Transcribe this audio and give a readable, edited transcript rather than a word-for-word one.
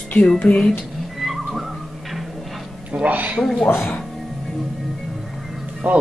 Stupid.